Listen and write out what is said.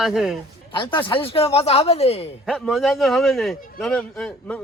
আছে। তাহলে তো সালিশ করে মজা হবে রে। হ্যাঁ, মজা তো হবে না, তবে।